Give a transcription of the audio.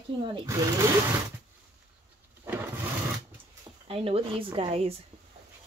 Checking on it daily. I know these guys.